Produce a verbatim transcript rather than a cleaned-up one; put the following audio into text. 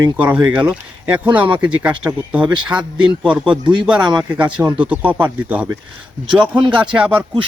করা হয়ে গেল। এখন আমাকে যে কাজটা করতে হবে, সাত দিন পর পর দুইবার আমাকে গাছে অন্তত কপার দিতে হবে। যখন গাছে আবার কুশি।